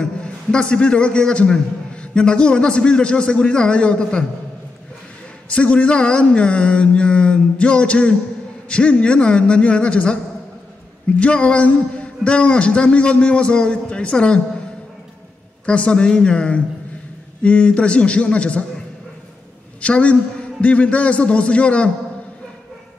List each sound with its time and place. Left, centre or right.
0.0 s a man's voice: centre
5.5 s a man's voice: left
11.1 s a man's voice: left
15.6 s a man's voice: left
19.8 s a man's voice: left